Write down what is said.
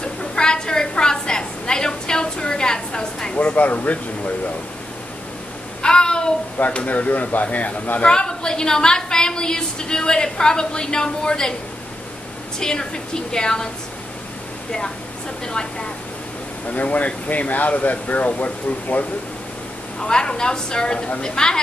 A proprietary process, and they don't tell tour guides those things. What about originally, though? Oh. Back when they were doing it by hand. I'm not probably, you know, my family used to do it at probably no more than 10 or 15 gallons. Yeah, something like that. And then when it came out of that barrel, what proof was it? Oh, I don't know, sir. I mean, My